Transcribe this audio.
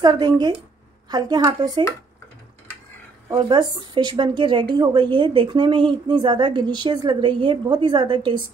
कर देंगे हल्के हाथों से और बस फ़िश बनके रेडी हो गई है। देखने में ही इतनी ज़्यादा डिलीशियस लग रही है, बहुत ही ज़्यादा टेस्टी।